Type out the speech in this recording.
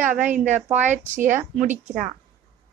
அவ இந்த போயட்ரியை முடிக்கிறா.